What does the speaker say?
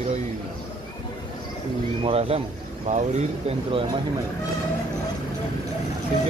Y Morales Lemos. Va a abrir dentro de mes y medio. Así que